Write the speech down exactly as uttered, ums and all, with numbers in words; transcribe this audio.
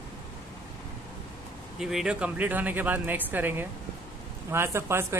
ये video complete होने के बाद नेक्स्ट करेंगे, वहाँ से फर्स्ट।